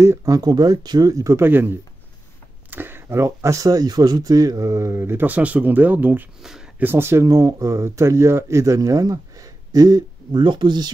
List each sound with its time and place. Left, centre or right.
0.0 s speech: right
0.4 s speech: right
1.4 s speech: right